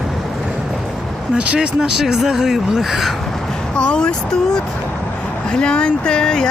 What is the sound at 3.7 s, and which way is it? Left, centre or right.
Speech, centre.